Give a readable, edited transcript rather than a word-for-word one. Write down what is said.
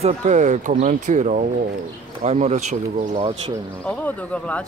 SDP komentira ovo, ajmo reći, odugovlačenje? Ovo odugovlačenje.